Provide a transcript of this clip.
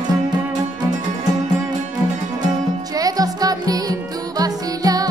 Και το σκαμνί του βασιλιά.